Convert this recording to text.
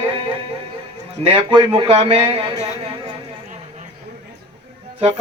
નેકોઈ મુકામે.